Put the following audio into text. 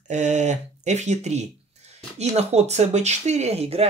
fe3. И на ход cb4 играет.